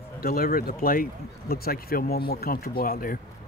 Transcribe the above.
Deliver at the plate. Looks like you feel more and more comfortable out there.